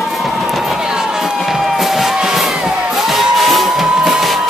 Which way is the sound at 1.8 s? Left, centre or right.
Centre.